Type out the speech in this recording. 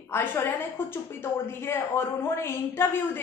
ऐश्वर्या ने खुद चुप्पी तोड़ दी है और उन्होंने इंटरव्यू।